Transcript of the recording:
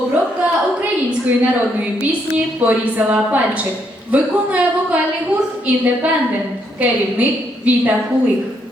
Обробка української народної пісні "Порізала пальчик". Виконує вокальний гурт "Індепендент", керівник Віта Кулик.